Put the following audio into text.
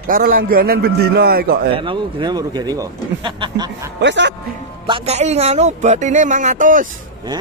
Karo langganan bendino ae kok. Aku jenenge mbok rugeni kok. Wis tak kei nganu batine 500.